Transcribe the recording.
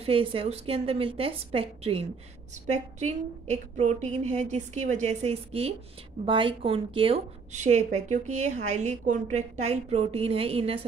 Face है उसके अंदर मिलता है स्पेक्ट्रिन। स्पेक्ट्रिन एक प्रोटीन है जिसकी वजह से इसकी बाइकॉनकेव शेप है, क्योंकि ये highly contractile protein है इनर।